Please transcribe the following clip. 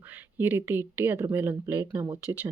ಈ ರೀತಿ ಇಟ್ಟು ಅದ್ರ ಮೇಲೆ ಒಂದು ಪ್ಲೇಟ್ನ ಮುಚ್ಚಿ.